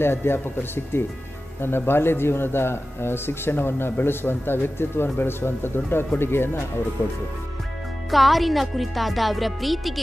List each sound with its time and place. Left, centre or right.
0.0 s a man's voice: left
7.0 s speech: left
8.1 s speech: centre